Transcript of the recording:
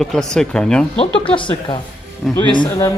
Do klasyka, nie? No to klasyka. Tu jest element.